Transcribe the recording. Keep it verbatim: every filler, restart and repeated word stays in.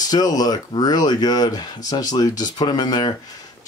Still look really good. Essentially, just put them in there.